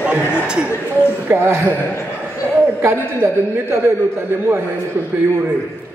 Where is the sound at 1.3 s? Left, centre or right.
Right.